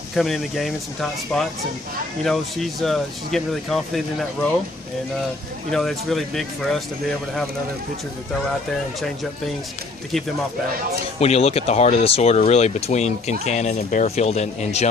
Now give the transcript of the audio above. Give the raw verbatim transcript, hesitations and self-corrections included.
Coming in the game in some tight spots, and you know she's uh, she's getting really confident in that role, and uh, you know that's really big for us to be able to have another pitcher to throw out there and change up things to keep them off balance. When you look at the heart of this order, really between Kincannon and Bearfield and, and Jones,